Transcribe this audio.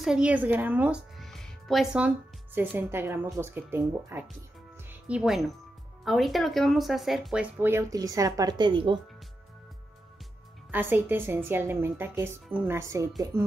10 gramos, pues son 60 gramos los que tengo aquí. Y bueno, ahorita lo que vamos a hacer, pues voy a utilizar aparte, digo, aceite esencial de menta, que es un aceite